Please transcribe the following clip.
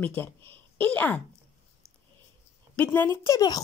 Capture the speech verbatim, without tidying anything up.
متر. الآن بدنا نتبع.